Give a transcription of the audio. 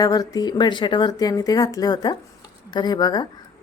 वरती बेडशीटवरती आणि ते घातले होतं. तर हे बघा.